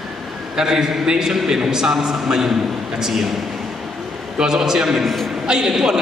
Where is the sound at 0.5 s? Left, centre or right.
Centre.